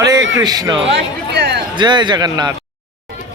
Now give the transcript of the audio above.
Hare Krishna, Joy Jagannath.